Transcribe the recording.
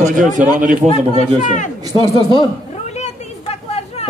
Попадете, рано или поздно попадете. Что, что, что? Рулеты из баклажана.